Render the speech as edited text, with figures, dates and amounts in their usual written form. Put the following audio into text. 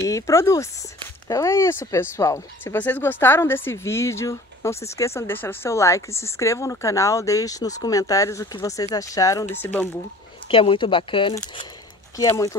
E produz. Então é isso, pessoal. Se vocês gostaram desse vídeo, não se esqueçam de deixar o seu like, se inscrevam no canal, deixem nos comentários o que vocês acharam desse bambu, que é muito bacana, que é muito